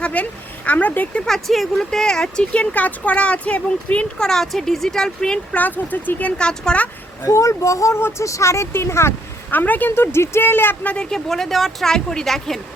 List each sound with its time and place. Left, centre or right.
0.0 s speech: left
1.2 s speech: centre; by 4.3 s left
4.3 s speech: centre
5.5 s speech: left
6.3 s speech: centre
7.3 s a child's voice: left
9.5 s speech: left
10.8 s speech: centre
11.3 s speech: centre